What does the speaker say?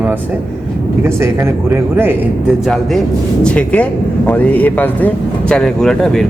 আছে, ঠিক আছে। এখানে ঘুরে ঘুরে এই জাল দিয়ে ছেঁকে আমাদের এ পাশ দিয়ে চালের গুঁড়াটা বের।